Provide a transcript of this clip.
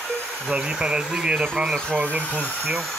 Xavier Paradis vient de prendre la troisième position.